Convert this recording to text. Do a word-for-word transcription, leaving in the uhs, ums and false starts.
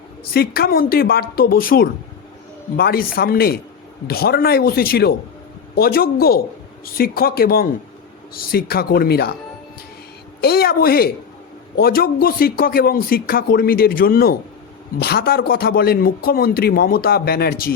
শিক্ষামন্ত্রী ব্রাত্য বসুর বাড়ির সামনে ধর্নায় বসেছিল অযোগ্য শিক্ষক এবং শিক্ষাকর্মীরা। এই আবহে অযোগ্য শিক্ষক এবং শিক্ষাকর্মীদের জন্য ভাতার কথা বলেন মুখ্যমন্ত্রী মমতা ব্যানার্জি।